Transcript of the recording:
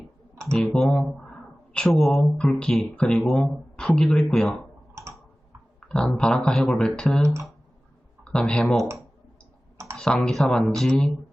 그리고 추고, 불기, 그리고 푸기도 있고요. 다음 바랑카 해골 벨트, 그 다음 해목, 쌍기사 반지,